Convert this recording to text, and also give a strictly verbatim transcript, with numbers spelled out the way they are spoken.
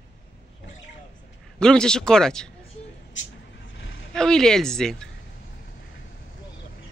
قولوا لهم تشكرات. اويلي على الزين.